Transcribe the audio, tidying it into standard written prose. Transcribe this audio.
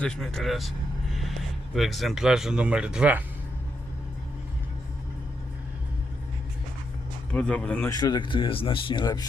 Jesteśmy teraz w egzemplarzu numer 2. Podobno, no środek tu jest znacznie lepszy.